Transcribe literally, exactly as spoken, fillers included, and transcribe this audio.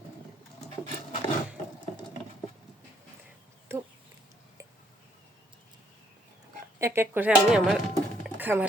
তো এক এক করে আমি আমার খামার।